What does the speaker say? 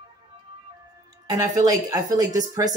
And I feel like this person